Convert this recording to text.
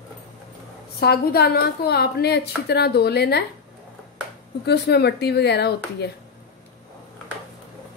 साबूदाना को आपने अच्छी तरह धो लेना है क्योंकि उसमें मट्टी वगैरह होती है।